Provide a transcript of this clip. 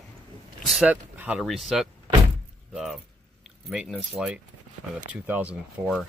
Set how to reset the maintenance light on the 2004